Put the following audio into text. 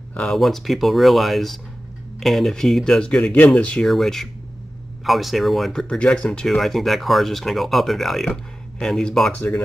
Once people realize, and if he does good again this year, which obviously everyone projects him to, I think that card is just going to go up in value, and these boxes are going